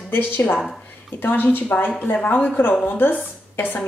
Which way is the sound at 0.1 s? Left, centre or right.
Left.